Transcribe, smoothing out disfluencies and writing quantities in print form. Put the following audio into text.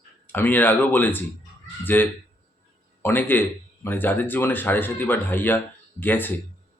আমি এর আগেও বলেছি যে অনেকে মানে যাদের জীবনে সাড়ে সাতি বা ঢাইয়া গেছে,